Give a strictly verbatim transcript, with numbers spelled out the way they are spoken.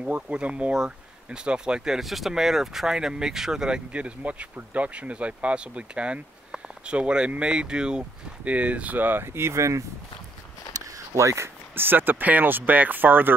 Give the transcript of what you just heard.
Work with them more and stuff like that. It's just a matter of trying to make sure that I can get as much production as I possibly can. So what I may do is uh, even like set the panels back farther.